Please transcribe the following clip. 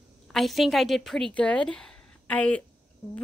I think I did pretty good. I